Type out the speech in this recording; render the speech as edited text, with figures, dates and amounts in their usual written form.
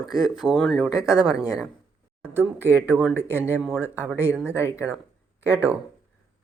ഫോണിലൂടെ കഥ പറഞ്ഞുതരാം. അതും കേട്ടുകൊണ്ട് എന്റെ മോൾ അവിടെ ഇരുന്ന് കഴിക്കണം കേട്ടോ.